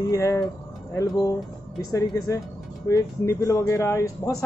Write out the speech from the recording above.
है, एल्बो, इस तरीके से कोई निपिल वगैरह, इस बहुत।